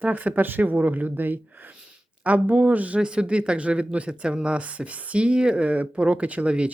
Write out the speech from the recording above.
Страх — це перший ворог людей. Або ж сюди також відносяться в нас всі пороки чоловічі.